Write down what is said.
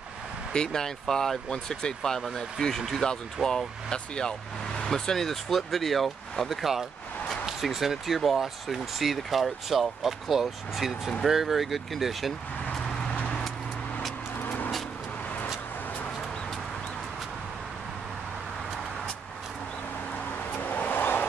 895-1685 on that Fusion 2012 SEL. I'm going to send you this flip video of the car so you can send it to your boss so you can see the car itself up close and see that it's in very, very good condition.